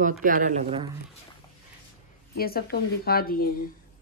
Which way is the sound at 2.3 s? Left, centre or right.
Left.